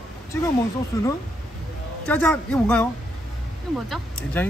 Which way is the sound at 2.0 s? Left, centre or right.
Centre.